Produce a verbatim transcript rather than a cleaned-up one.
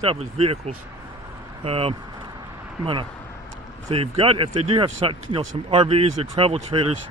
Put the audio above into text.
Stuff is vehicles. Um, I'm gonna, if they've got, if they do have some, you know, some R Vs or travel trailers.